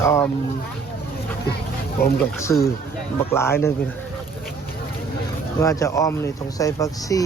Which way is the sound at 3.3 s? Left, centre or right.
Centre.